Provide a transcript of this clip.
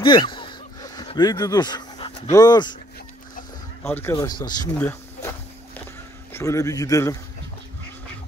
Lady. Lady dur. Dur. Arkadaşlar şimdi şöyle bir gidelim.